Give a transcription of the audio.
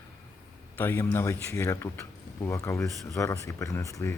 Таємна вечеря тут була колись, зараз її перенесли.